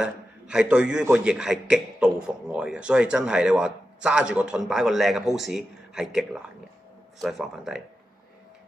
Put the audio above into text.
係對於個翼係極度妨礙嘅，所以真係你話揸住個盾擺個靚嘅 pose 係極難嘅，所以放翻低。